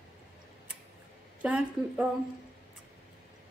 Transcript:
Thank you all.